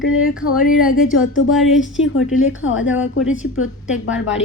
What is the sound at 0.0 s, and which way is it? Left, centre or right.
A woman's voice, left.